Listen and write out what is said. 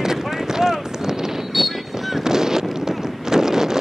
Playing close.